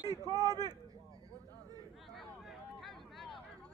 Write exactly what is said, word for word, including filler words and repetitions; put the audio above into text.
Corbett.